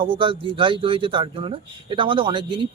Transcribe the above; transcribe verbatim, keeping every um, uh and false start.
অবকাশ দীর্ঘায়িত হয়েছে তার জন্য না, এটা আমাদের অনেক দিনই।